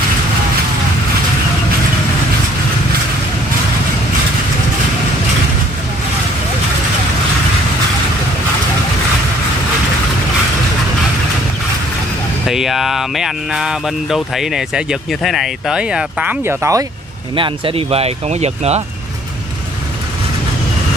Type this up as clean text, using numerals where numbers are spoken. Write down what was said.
Thì mấy anh bên đô thị này sẽ giật như thế này tới 8 giờ tối thì mấy anh sẽ đi về, không có giật nữa.